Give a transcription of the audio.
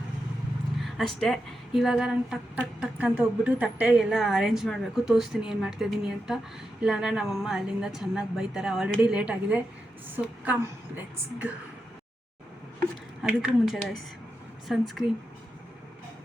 ಅಷ್ಟೇ. ಇವಾಗ ನಾನು ಟಕ್ ಟಕ್ ಟಕ್ ಅಂತ ಹೋಗ್ಬಿಟ್ಟು ತಟ್ಟೆ ಎಲ್ಲ ಅರೇಂಜ್ ಮಾಡಬೇಕು. ತೋರಿಸ್ತೀನಿ ಏನು ಮಾಡ್ತಾಯಿದ್ದೀನಿ ಅಂತ. ಇಲ್ಲಾಂದರೆ ನಮ್ಮಮ್ಮ ಅಲ್ಲಿಂದ ಚೆನ್ನಾಗಿ ಬೈತಾರೆ. ಆಲ್ರೆಡಿ ಲೇಟ್ ಆಗಿದೆ. So come, let's go. ಅದಕ್ಕೂ ಮುಂಚೆ ಗೈಸ್, ಸನ್ಸ್ಕ್ರೀನ್.